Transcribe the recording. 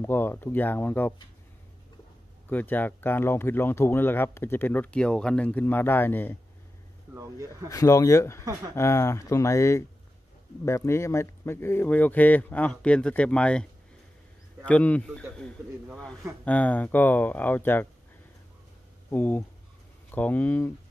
ก็ทุกอย่างมันก็เกิดจากการลองผิดลองถูกนั่นแหละครับ ก็จะเป็นรถเกี่ยวคันหนึ่งขึ้นมาได้เนี่ย ลองเยอะ ลองเยอะ ตรงไหนแบบนี้ไม่โอเค เอาเปลี่ยน step ใหม่ จน ดูจากอู่คนอื่นเขาบ้าง ก็เอาจากอู่ของ